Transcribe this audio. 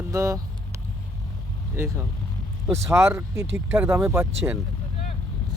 এইসব। তো সার কি ঠিকঠাক দামে পাচ্ছেন?